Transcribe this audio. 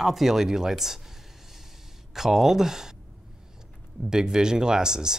The LED lights called BigVision glasses.